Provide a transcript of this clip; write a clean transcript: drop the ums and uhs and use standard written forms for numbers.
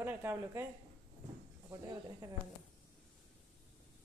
Con el cable, ¿ok? Acuérdate que lo tienes cargando.